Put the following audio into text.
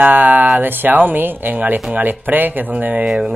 De Xiaomi en AliExpress, que es donde me